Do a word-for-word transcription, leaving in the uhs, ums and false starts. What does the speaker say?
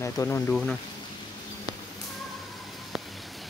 ในตัวนู่นดูนู่น